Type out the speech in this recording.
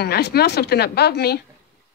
I smell something above me.